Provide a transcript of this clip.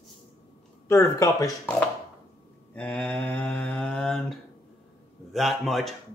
Third of a cup-ish. And that much.